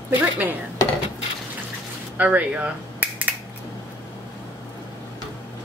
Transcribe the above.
The Grit Man. All right, y'all.